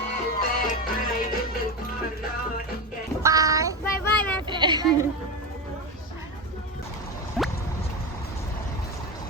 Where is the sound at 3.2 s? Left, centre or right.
Centre.